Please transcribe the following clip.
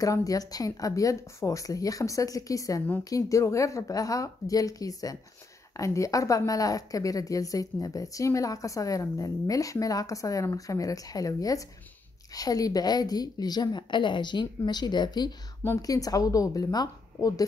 غرام ديال الطحين أبيض force اللي هي 5 الكيسان، ممكن ديروا غير ربعها ديال الكيسان. عندي 4 ملاعق كبيرة ديال زيت نباتي، ملعقة صغيرة من الملح، ملعقة صغيرة من خميره الحلويات، حليب عادي لجمع العجين ماشي دافي، ممكن تعوضوه بالماء. وتضيفوا.